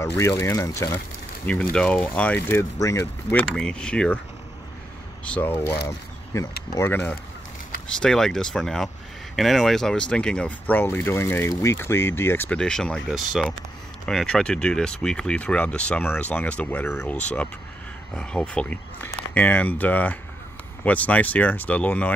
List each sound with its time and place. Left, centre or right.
0.0 s speech: left
1.4 s speech: centre
2.4 s speech: left
3.4 s speech: centre
5.2 s speech: centre
5.7 s speech: left
6.9 s speech: left
8.0 s speech: centre
10.7 s speech: left
12.4 s speech: centre